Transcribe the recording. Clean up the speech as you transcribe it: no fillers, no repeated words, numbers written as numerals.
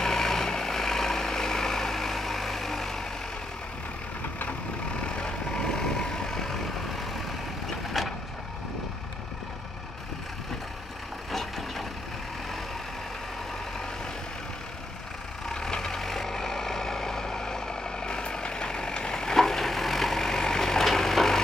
(no speech)